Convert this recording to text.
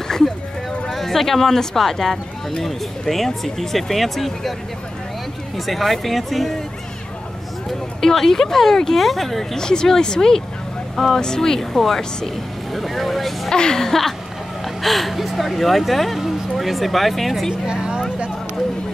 It's like I'm on the spot, Dad. Her name is Fancy. Can you say Fancy? We go to different ranches. Can you say hi, Fancy? You can pet her again. Pet her again. She's really sweet. Oh, sweet horsey. Good horse. You like that? You gonna say bye, Fancy?